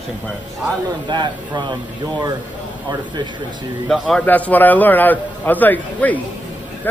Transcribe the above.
Plants. I learned that from your Art of Fish Shrimp series. The art, that's what I learned. I was like, wait,